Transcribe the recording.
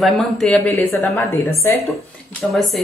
Vai manter a beleza da madeira, certo? Então vai ser